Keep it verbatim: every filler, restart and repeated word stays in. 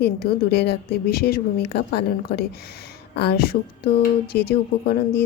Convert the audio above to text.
কিন্তু দূরে রাখতে বিশেষ ভূমিকা পালন করে। আর শুক্তো যে যে উপকরণ দিয়ে।